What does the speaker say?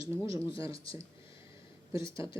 Ж не можемо зараз це перестати.